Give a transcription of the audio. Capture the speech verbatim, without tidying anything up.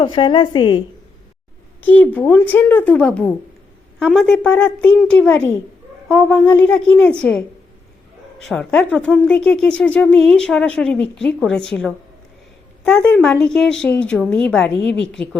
Fallacy. কি বলছেন রতুবাবু? আমাদের পাড়ার তিনটি বাড়ি অবাঙালিরা কিনেছে। সরকার প্রথম দিকে কিছু জমি সরাসরি বিক্রি করেছিল, তাদের মালিকের সেই জমি বাড়ি বিক্রি।